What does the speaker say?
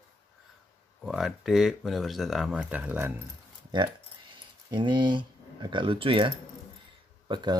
UAD Universitas Ahmad Dahlan. Ya, ini agak lucu ya. Pegang.